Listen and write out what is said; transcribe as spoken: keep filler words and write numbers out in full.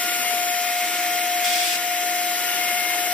(no speech)